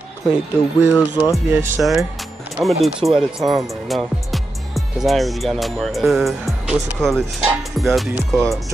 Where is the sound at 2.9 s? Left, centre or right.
Centre.